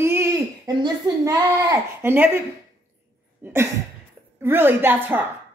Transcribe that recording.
And this and that and every... Really, that's her.